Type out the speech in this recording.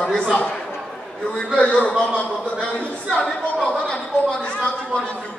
Sir. You will know a Yoruba man from there. Then you see an Igbo man, when an Igbo man is counting money, if you